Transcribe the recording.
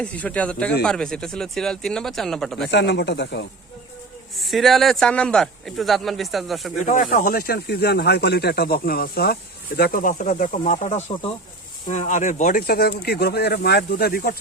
66,000 টাকা per piece. এটা ছিল সিরিয়াল 3 নাম্বার। 4 নাম্বারটা দেখো। 4 নম্বরটা দেখাও। সিরিয়ালে 4 নাম্বার, একটু জাতমান বিস্তারিত দর্শক। এটাও একটা Holstein Friesian high quality একটা বকনা বাচ্চা। দেখো বাচ্চাটা দেখো, মাথাটা ছোট, হ্যাঁ, আর এর বডিটা দেখো কি গ্রোথ, এর মায়ের দুধের রেকর্ড।